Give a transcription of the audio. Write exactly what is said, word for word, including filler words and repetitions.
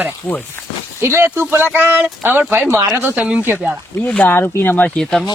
બોલ. એટલે તું પેલા કાણ અમાર ભાઈ મારે તો સમીમ કે પેલા. એ દારૂ પીને અમારા ખેતરમાં.